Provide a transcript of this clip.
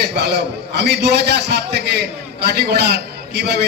ভালো। আমি 2007 থেকে কাটিগড়ার কিভাবে।